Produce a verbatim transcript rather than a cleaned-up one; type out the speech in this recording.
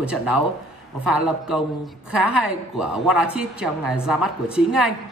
Của trận đấu, một pha lập công khá hay của Worachit trong ngày ra mắt của chính anh.